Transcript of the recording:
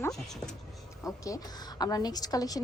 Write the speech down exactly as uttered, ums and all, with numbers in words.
না? সাতশো পঞ্চাশ। ওকে, আমরা নেক্সট কালেকশন।